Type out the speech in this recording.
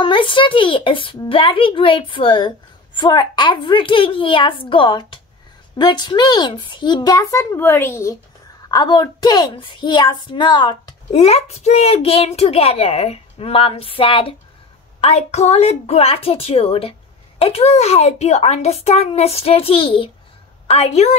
Mr. T is very grateful for everything he has got, which means he doesn't worry about things he has not. Let's play a game together, Mum said. I call it gratitude. It will help you understand Mr. T. Are you